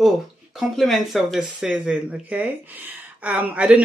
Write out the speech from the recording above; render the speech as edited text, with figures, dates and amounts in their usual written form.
Oh, compliments of the season, okay? I don't